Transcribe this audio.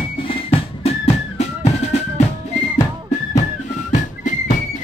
(no speech)